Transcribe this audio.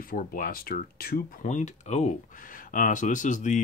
Blaster 2.0. So this is the